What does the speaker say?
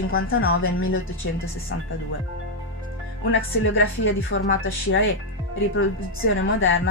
1859 e il 1862. Una xilografia di formato a Shirae, riproduzione moderna